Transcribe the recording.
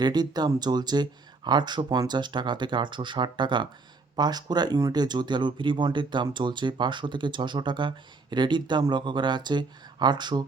রেডির দাম চলছে 850 টাকা থেকে 860 টাকা। পাঁশকুড়া ইউনিটে জ্যোতি আলুর ফ্রি বন্ডের দাম চলছে 500 থেকে 600 টাকা, রেডির দাম লক্ষ্য করা আছে 800।